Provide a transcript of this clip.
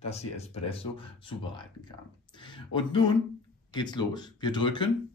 dass sie Espresso zubereiten kann. Und nun geht's los. Wir drücken.